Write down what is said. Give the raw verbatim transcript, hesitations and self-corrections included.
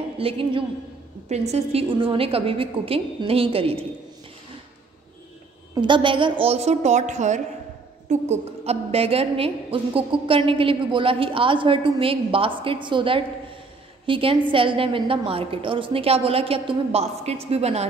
लेकिन जो प्रिंसेस थी उन्होंने कभी भी कुकिंग नहीं करी थी। The beggar also taught her to cook. अब बेगर ने उनको कुक करने के लिए भी बोला। He asked her to make basket so that he can sell them in the market. और उसने क्या बोला कि अब तुम्हें बास्केट्स भी बनाने।